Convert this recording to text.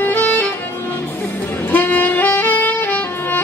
(no speech)